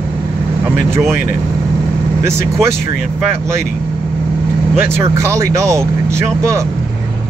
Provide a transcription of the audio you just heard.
I'm enjoying it. This equestrian fat lady lets her collie dog jump up.